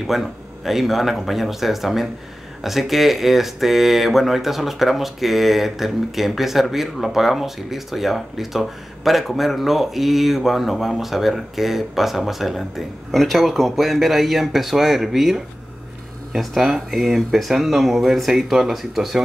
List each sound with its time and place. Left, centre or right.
0.0 s speech: centre